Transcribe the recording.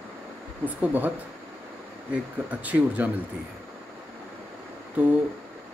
उसको बहुत एक अच्छी ऊर्जा मिलती है। तो।